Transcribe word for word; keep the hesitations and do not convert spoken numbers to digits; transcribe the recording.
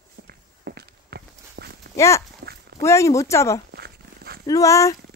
야! 고양이 못 잡아. 일로 와.